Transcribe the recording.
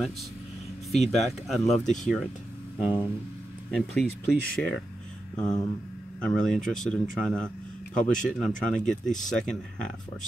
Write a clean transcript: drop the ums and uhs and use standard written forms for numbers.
Feedback, I'd love to hear it. And please, please share. I'm really interested in trying to publish it, and I'm trying to get the second half or